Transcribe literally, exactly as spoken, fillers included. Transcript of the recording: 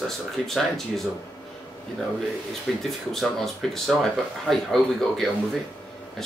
That's what I keep saying to you all. You know, it's been difficult sometimes to pick a side, but hey ho, we got to get on with it. And